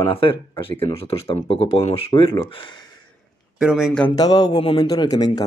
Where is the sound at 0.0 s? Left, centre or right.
Left.